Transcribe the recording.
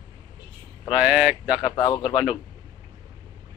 Trayek Jakarta Bogor Bandung.